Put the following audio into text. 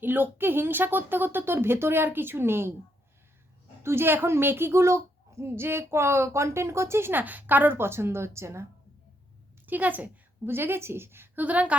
লোককে হিংসা করতে করতে তোর ভেতরে আর কিছু নেই। তুই যে এখন মেকিগুলো যে কন্টেন্ট করছিস না, কারোর পছন্দ হচ্ছে না, ঠিক আছে? বুঝে গেছিস? সুতরাং।